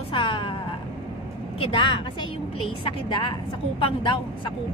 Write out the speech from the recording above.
Sa Kedah. Kasi yung place sa Kedah, sa Kupang daw, sa Kupang.